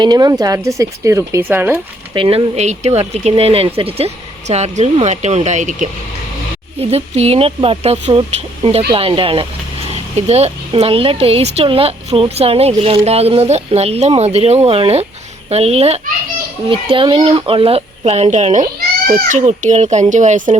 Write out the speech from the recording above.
Minimum charge 60 റുപ്പീസാണ്. പിന്നെ wait വർദ്ധിക്കുന്നതിനനുസരിച്ച് ചാർജിൽ മാറ്റം ഉണ്ടായിരിക്കും. ഇത് പീനട്ട് ബട്ടർ ഫ്രൂട്ടിന്റെ പ്ലാന്റാണ്. ഇത് നല്ല ടേസ്റ്റുള്ള ഫ്രൂട്ട്സാണ് ഇതിലുണ്ടാകുന്നത്. നല്ല മധുരവുമാണ്, നല്ല വിറ്റാമിനും ഉള്ള പ്ലാന്റാണ്. കൊച്ചു കുട്ടികൾക്ക് 5 വയസ്സിന്.